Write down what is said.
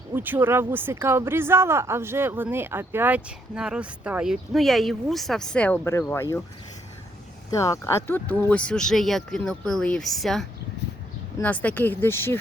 Учора вусика обрізала, а вже вони опять наростають. Ну, я і вуса все обриваю. Так, а тут ось уже як він опилився. У нас таких дощів.